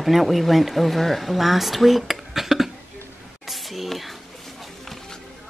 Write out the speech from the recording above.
We went over last week. Let's see.